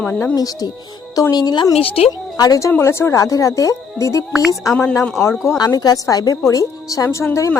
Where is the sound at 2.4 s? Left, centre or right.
Left.